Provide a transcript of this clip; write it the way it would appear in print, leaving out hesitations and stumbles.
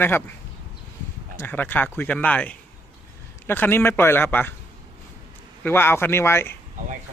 นะครับ ราคาคุยกันได้ แล้วคันนี้ไม่ปล่อยเหรอครับป๋า หรือว่าเอาคันนี้ไว้ เอาไว้